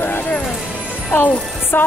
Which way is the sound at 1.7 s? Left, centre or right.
Left.